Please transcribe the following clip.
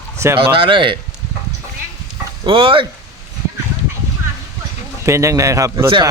แซ่บบ่ เอาท่าเลย โอ้ย เป็นจังไดครับรสชาติ